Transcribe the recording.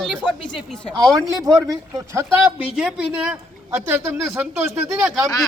Only for BJP છે. Only for, તો છતાં બીજેપીને અત્યારે તમને સંતોષ નથી ને કામગીરી?